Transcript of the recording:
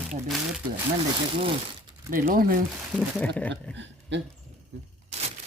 ถ้าเด้อเปลือกมันได้จักโลได้โลหนึง